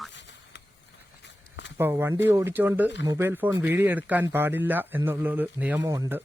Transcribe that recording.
അപ്പോൾ വണ്ടി ഓടിച്ചുകൊണ്ട് mobile phone video എടുക്കാൻ പാടില്ല എന്നുള്ളൊരു നിയമമുണ്ട്.